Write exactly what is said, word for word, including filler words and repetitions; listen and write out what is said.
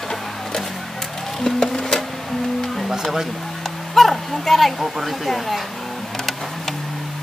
Oh, kasih apa lagi, Mbak? Per, mutiara. Oh, per itu ya. Mutiara.